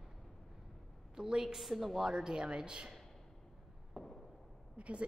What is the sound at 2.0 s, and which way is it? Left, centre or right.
Speech, centre.